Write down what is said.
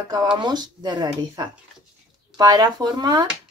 Acabamos de realizar para formar.